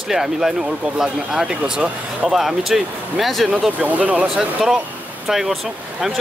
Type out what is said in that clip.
हामीलाई नै world cup लाग्न आँटेको छ। अब हामी चाहिँ म्याच हेर्न त भ्याउँदैन होला सायद, तर ट्राई गर्छौँ। हामी चाहिँ।